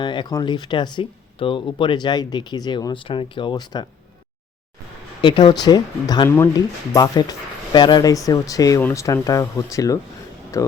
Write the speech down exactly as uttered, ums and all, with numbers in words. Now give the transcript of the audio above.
এখন লিফটে আছি, তো উপরে যাই, দেখি যে অনুষ্ঠানের কি অবস্থা। এটা হচ্ছে ধানমন্ডি বাফেট প্যারাডাইসে হচ্ছে এই অনুষ্ঠানটা হচ্ছিল। তো।